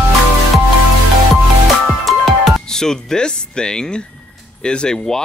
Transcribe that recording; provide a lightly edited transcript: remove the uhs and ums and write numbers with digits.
So this thing is a